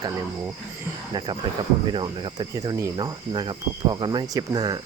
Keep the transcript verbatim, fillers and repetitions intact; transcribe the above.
การเลี้ยงหมู นะครับให้กับพ่อพี่น้องนะครับแต่เพียงเท่านี้เนาะนะครับพบกันใหม่คลิปหน้า